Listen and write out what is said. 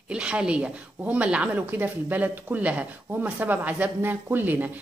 الحالية، وهم اللي عملوا كده في البلد كلها، وهم سبب عذابنا كلنا.